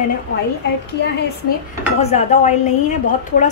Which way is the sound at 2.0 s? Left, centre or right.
Left.